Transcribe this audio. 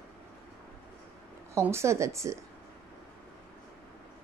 红色的字。